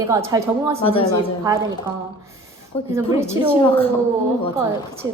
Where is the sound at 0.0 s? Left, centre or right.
Centre.